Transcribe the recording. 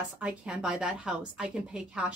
I can buy that house. I can pay cash.